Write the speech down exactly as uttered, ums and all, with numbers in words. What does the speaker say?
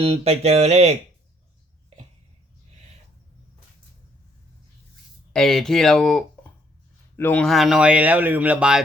ไปเจอเลข ไอ้ที่เรา ลงฮานอยแล้วลืมระบาย